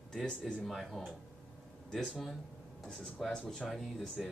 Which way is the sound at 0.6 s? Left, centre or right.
Centre.